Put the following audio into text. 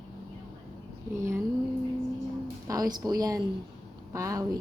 Ayan. Pawis po yan. Pawis.